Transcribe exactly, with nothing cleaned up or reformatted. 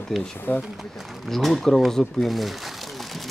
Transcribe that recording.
Течі, так? Джгут кровозупинний.